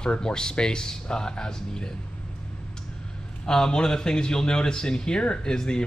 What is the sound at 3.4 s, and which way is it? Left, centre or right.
Speech, centre.